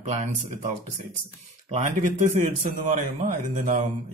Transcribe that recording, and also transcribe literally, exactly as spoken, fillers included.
Plants without seeds. Plant with seeds എന്ന് പറയുമ്പോൾ അതെന്തുണ്ടാവും?